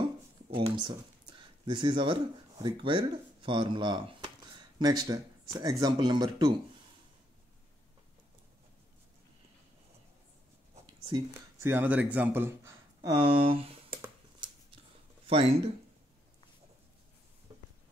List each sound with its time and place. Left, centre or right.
0.6 s speech: right
11.6 s a sound: centre
15.2 s speech: right